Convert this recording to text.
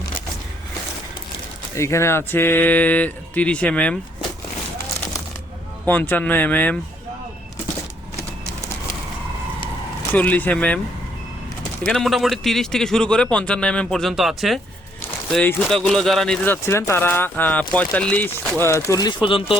এইখানে আছে 30 mm, 55 mm, 40 mm। এখানে মোটামুটি 30 থেকে শুরু করে 55 mm পর্যন্ত আছে। তো এই সুতাগুলো যারা নিতে যাচ্ছিলেন তারা 45, 40 পর্যন্ত।